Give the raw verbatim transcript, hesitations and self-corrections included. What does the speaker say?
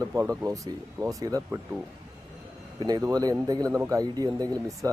എളുപ്പം അവിടെ ക്ലോസ് ചെയ്യും. ക്ലോസ് ചെയ്താൽ പെട്ടു. പിന്നെ ഇതുപോലെ എന്തെങ്കിലും നമുക്ക് I D എന്തെങ്കിലും മിസ്സാ.